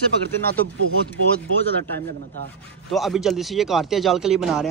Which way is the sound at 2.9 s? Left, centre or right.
Centre.